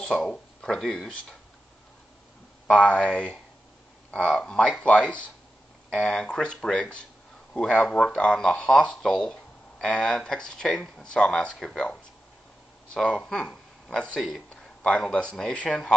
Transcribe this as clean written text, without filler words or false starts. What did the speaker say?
Also produced by Mike Fleiss and Chris Briggs, who have worked on the Hostel and Texas Chainsaw Massacre films. So, let's see. Final Destination,